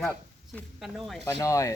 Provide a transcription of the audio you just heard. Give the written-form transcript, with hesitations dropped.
ครับ ชื่อป้าน้อย ป้าน้อย